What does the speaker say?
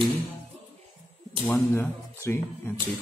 3 1 za 3 and 3.